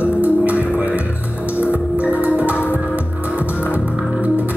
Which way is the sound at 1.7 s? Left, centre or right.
Right.